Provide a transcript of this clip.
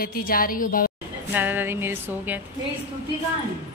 जा रही हूँ बाबा। दादा दादी मेरे सो गए थे। स्तुति कहाँ है?